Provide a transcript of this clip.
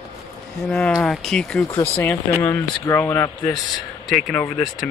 And Kiku chrysanthemums growing up this, taking over this